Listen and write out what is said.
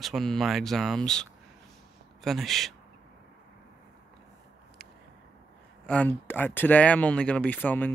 That's when my exams finish. And today I'm only going to be filming.